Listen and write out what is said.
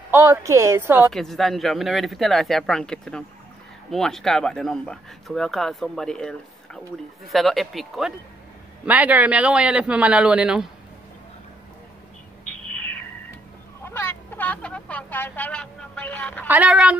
Okay, so just catch Zandra. I'm not ready to tell her I say I prank it, you know. I want to call back the number. So we'll call somebody else. Who this? This I got epic. What? My girl, me I don't want you left my man alone, you know. And a wrong